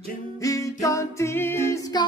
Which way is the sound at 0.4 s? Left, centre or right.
Centre.